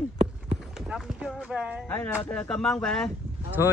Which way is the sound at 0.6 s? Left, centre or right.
Centre.